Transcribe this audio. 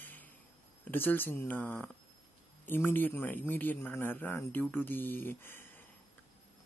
Results in immediate manner, and due to the